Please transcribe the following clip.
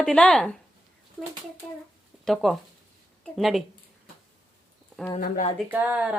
ಇಲ್ಲ ತಕೋ ನಡಿ. ನಮ್ಮ ರಾಧಿಕಾ.